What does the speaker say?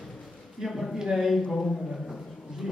Io partirei con così.